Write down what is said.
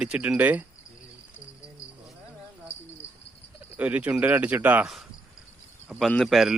അടിച്ചിട്ടുണ്ട്, ഒരു ചുണ്ടൻ അടിച്ചിട്ടാ. അപ്പൊ അന്ന് പെരൽ.